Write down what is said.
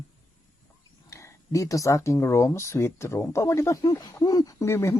Dito sa aking room, suite room. Pa, di ba?